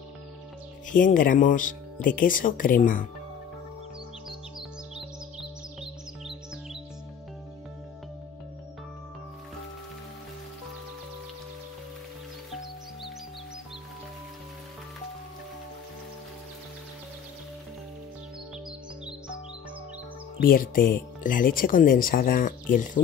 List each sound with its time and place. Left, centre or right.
0.8 s speech: left
4.3 s music: centre
20.3 s music: left
20.7 s speech: left